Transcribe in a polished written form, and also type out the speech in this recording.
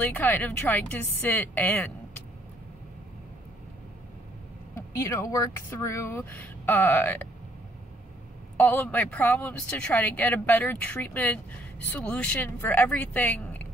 Kind of trying to sit and, you know, work through all of my problems to try to get a better treatment solution for everything.